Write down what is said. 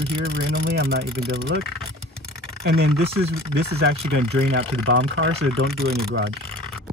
Here randomly, I'm not even gonna look. And then this is actually gonna drain out to the bottom car, so don't do it in your garage.